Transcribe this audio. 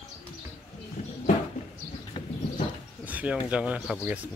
수영장을 가보겠습니다.